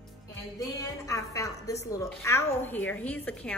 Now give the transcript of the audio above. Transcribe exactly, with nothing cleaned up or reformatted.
And then I found this little owl here. He's a candle.